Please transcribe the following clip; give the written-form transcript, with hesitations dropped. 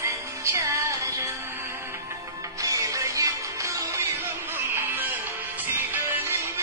സഞ്ചാരം. ഇലയിട്ടു വിളമ്പുന്ന രുചികളിൽ.